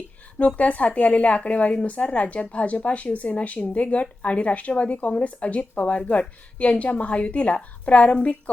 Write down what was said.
नुकत्याच हाती आलेल्या आकडेवारीनुसार राज्यात भाजपा, शिवसेना शिंदे गट आणि राष्ट्रवादी काँग्रेस अजित पवार गट यांच्या महायुतीला प्रारंभिक.